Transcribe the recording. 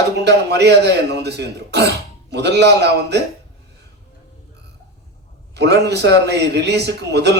அதுக்குண்டான மரியாதை என்னை வந்து சேர்ந்துடும். முதல் நாள் நான் வந்து புலன் விசாரணை ரிலீஸுக்கு முதல்.